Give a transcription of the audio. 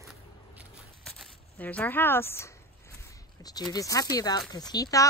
There's our house, which Jude is happy about because he thought